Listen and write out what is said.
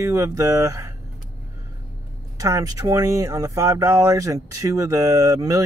Two of the times 20 on the $5 and two of the